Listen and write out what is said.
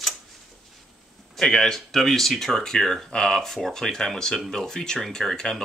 Hey guys, WC Turk here for Playtime with Sid and Bill featuring Kerry Kendall.